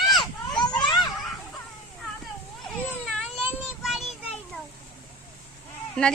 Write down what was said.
નારિયેળની પાડી દઈ દઉં.